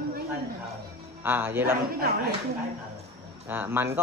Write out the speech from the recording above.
À vậy là Cái giò liền. À, mình có.